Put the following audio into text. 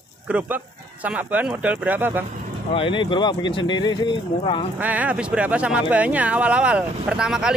Gerobak sama bahan modal berapa, Bang? Kalau ini gerobak bikin sendiri sih murah. Habis berapa sama bahannya awal-awal pertama kali?